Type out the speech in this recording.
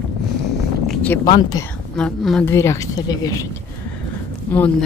Какие банты на дверях стали вешать. Модно.